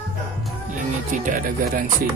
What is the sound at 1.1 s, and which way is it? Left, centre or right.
Speech, right.